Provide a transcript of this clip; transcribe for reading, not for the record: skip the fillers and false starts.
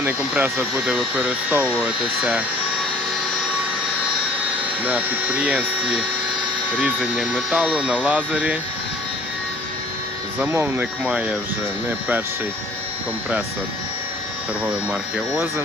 Даний компресор буде використовуватися на підприємстві різання металу на лазері. Замовник має вже не перший компресор торгової марки Озен.